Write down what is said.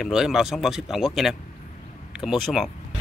150 em bao sóng bao ship toàn quốc nha anh em. Combo số 1.